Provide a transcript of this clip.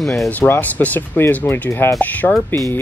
Is Ross specifically is going to have Sharpie.